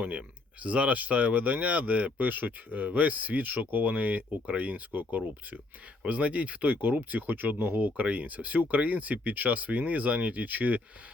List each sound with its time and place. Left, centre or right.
0.6 s speech: right